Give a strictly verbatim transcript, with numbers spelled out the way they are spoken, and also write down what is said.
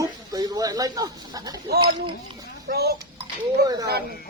ตีไว้เล็กเนาะ โอ้ยนะ